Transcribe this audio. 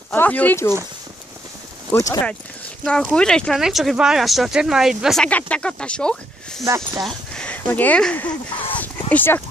Az YouTube. Úgy kell. Na, akkor újra itt lennénk, csak egy vágás történt, már itt veszekedtek a tesók. Meg te. Meg én. És.